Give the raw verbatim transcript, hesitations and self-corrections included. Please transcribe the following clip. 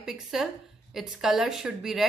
Pixel. Its color should be red.